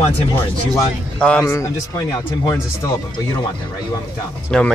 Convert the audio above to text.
Want Tim Hortons? You want? I'm just pointing out Tim Hortons is still open, but you don't want that, right? You want McDonald's. No,